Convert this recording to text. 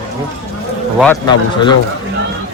વાત ના પૂછો. જો.